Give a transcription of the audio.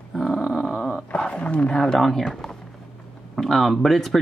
I don't even have it on here. But it's pretty